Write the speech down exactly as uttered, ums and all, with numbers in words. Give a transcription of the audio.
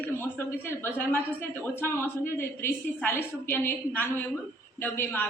Most ઓફલી છે બજારમાં તો છે તે ઓછામાં ઓછું છે તે ત્રીસથી ચાલીસ રૂપિયાનું એક નાનું એવું ડબ્બીમાં.